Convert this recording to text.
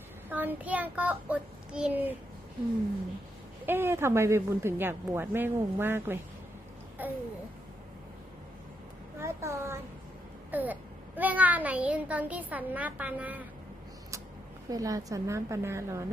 ตอนเที่ยงก็อดกิน อืม เอ๊ะทำไมใบบุญถึงอยากบวชแม่งงมากเลย เออ แล้วตอน เวลาไหนตอนที่สันนาปานา เวลาฉันน้ำปนาเหรอ